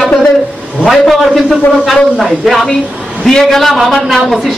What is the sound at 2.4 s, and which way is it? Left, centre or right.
A man's voice, centre.